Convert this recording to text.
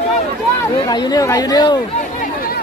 Yo, kayu nih, kayu nih.